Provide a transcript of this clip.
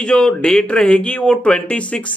जो डेट रहेगी वो 26।